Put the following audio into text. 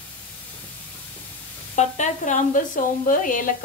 பட்டை, கிராம்பு, சோம்பு, ஏலக்காய்.